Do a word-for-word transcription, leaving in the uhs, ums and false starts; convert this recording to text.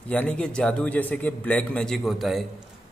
यानी कि जादू जैसे कि ब्लैक मैजिक होता है।